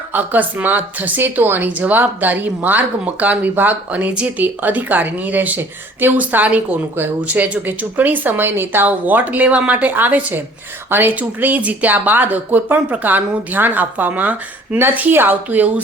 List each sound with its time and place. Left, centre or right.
0.1 s speech: right